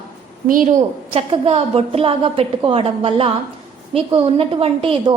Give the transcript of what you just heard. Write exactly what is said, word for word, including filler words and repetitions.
మీరు చక్కగా బొట్టులాగా పెట్టుకోవడం వల్ల మీకు ఉన్నటువంటి దో.